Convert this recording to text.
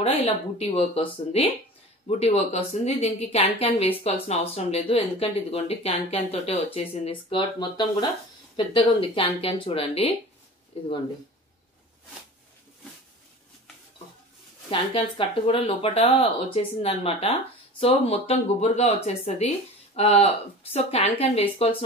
కూడా ఇలా బూటీ వర్క్ వస్తుంది, బూటీ వర్క్ వస్తుంది. దీనికి can can వేసుకోవాల్సిన అవసరం లేదు, ఎందుకంటే ఇదిగోండి can can తోటే వచ్చేసింది. స్కర్ట్ మొత్తం కూడా పెద్దగా ఉంది can can చూడండి, ఇదిగోండి can can skirt కూడా లోపట వచ్చేసింది అనమాట. సో మొత్తం గుబురుగా వచ్చేస్తుంది. So can can వేసుకోవాల్సిన